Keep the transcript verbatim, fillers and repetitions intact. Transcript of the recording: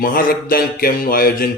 મહારક્તદાન કેમ્પનું આયોજન.